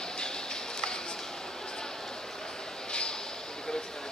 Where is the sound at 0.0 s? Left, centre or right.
Centre.